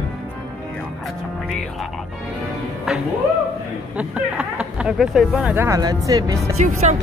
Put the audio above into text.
Aga kas sa ei pane tähele, et see, mis siukse.